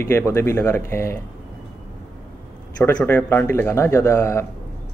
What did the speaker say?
के पौधे भी लगा रखे हैं। छोटे छोटे प्लांट ही लगाना, ज़्यादा।